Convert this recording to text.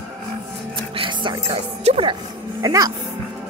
Sorry, guys. Jupiter! Enough!